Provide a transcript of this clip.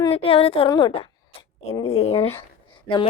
എന്നിട്ട് അവന് തുറന്നു വിട്ടാ. എന്ത് ചെയ്യാനാ നമ്മൾ.